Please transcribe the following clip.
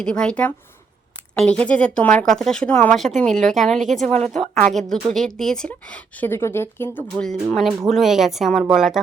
দিদিভাইটা লিখেছে যে তোমার কথাটা শুধু আমার সাথে মিললো। কেন লিখেছে বলো তো? আগের দুটো ডেট দিয়েছিল, সে দুটো ডেট কিন্তু ভুল হয়ে গেছে আমার বলাটা।